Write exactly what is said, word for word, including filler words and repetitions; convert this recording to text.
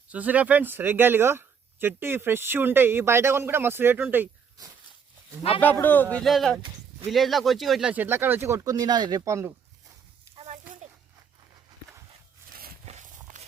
చూసిరా ఫ్రెండ్స్, రెగ్గాయలుగా చెట్టు ఫ్రెష్ ఉంటాయి. ఈ బయట కొనుక్కుంటే మస్తు రేటు ఉంటాయి. అప్పుడప్పుడు విలేజ్ విలేజ్లోకి వచ్చి ఇట్లా చెట్ల కాడ వచ్చి కొట్టుకుని తినాలి రేపండ్లు. మంచిగా ఉంటాయి.